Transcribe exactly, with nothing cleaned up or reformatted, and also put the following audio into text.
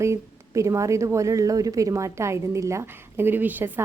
പെരുമാറിയതുപോലുള്ള ഒരു പെരുമാറ്റമായിരുന്നില്ല, അല്ലെങ്കിൽ ഒരു വിഷസ്.